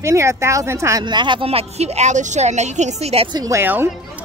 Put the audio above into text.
Been here 1,000 times and I have on my cute Alice shirt. I know you can't see that too well.